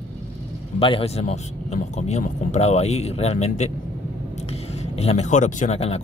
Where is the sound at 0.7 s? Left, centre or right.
Left.